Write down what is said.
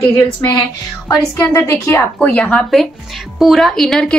Materials में है। और इसके अंदर देखिए आपको यहाँ पे पूरा इनर के